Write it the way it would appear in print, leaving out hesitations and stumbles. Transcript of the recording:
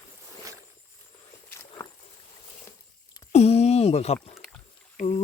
เบิ่งครับ